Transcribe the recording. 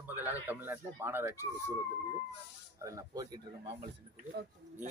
முதலாக தமிழ்நாட்டில் மாநகராட்சி ஒசூர் வந்துருக்குது. அதில் நான் போட்டிட்டு இருக்கேன் மாம்பழ சின்னத்துக்கு.